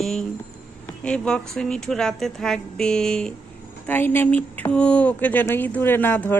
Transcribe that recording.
এই বক্সে মিঠু রাতে থাকবে, তাই না মিঠু? ওকে যেন ইঁদুরে না ধরে।